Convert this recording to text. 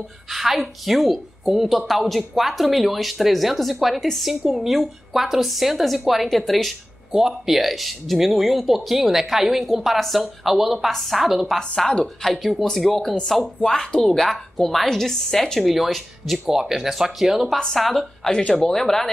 Haikyuu, com um total de 4.345.443 cópias. Diminuiu um pouquinho, né? Caiu em comparação ao ano passado. Ano passado, Haikyuu conseguiu alcançar o quarto lugar com mais de 7 milhões de cópias, né? Só que ano passado, a gente é bom lembrar, né?